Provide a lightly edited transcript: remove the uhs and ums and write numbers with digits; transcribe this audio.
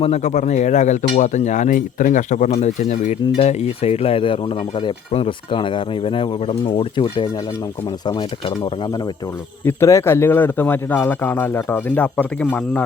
എന്നൊക്കെ പറഞ്ഞ് ഏഴകലത്ത് പോകാത്ത ഞാൻ ഇത്രയും കഷ്ടപ്പെടണമെന്ന് വെച്ച് കഴിഞ്ഞാൽ വീടിന്റെ ഈ സൈഡിലായത് കാരണം കൊണ്ട് നമുക്കത് എപ്പോഴും റിസ്ക്കാണ്. കാരണം ഇവനെ ഇവിടെ നിന്ന് ഓടിച്ച് വിട്ട് കഴിഞ്ഞാൽ നമുക്ക് മനസ്സമായിട്ട് കിടന്നുറങ്ങാൻ തന്നെ പറ്റുള്ളൂ. ഇത്രയും കല്ലുകൾ എടുത്ത് മാറ്റിയിട്ട് ആളെ കാണാനില്ല കേട്ടോ. അതിന്റെ അപ്പുറത്തേക്ക് മണ്ണാണ്.